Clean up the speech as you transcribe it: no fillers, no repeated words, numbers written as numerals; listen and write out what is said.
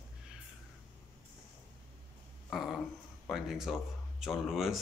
Paintings of John Lewis.